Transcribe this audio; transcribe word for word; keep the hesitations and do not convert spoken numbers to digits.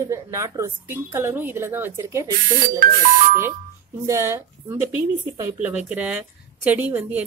Not rose pink கலரும் இதில் தான் வச்சுருக்கேன், ரெட்டும் இதில் தான் வச்சுருக்கேன். இந்த இந்த பிவிசி பைப்பில் வைக்கிற செடி வந்து.